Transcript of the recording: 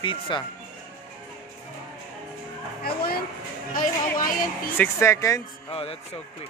Pizza. I want a Hawaiian pizza. 6 seconds? Oh, that's so quick.